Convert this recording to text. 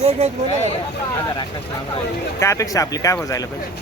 काय अपेक्षा आपली, काय भाव जायला पाहिजे?